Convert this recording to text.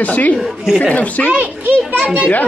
C? You thinking of C? Yeah.